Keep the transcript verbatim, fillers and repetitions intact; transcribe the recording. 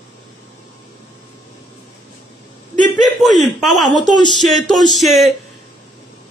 The people in power, àwọn tó ń ṣe tó ń ṣe.